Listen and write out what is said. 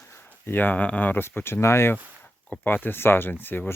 Я розпочинаю копати саджанці.